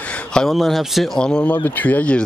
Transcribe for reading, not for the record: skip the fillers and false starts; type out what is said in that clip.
Hayvanların hepsi anormal bir tüye girdi.